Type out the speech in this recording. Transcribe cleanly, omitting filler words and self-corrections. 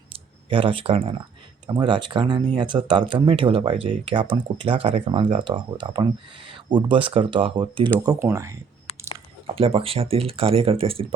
या राजकारण्यांना. त्यामुळे राजकारण्यांनी याचं तारतम्य ठेवलं पाहिजे की आपण कुठल्या कार्यक्रमाला जातो आहोत, आपण उठबस करतो आहोत, ती लोकं कोण आहेत, आपल्या पक्षातील कार्यकर्ते असतील.